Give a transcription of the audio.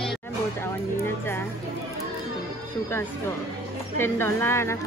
แม่โบจะเอาอันนี้นะจ๊ะ Sugar Store 10 ดอลลาร์นะคะ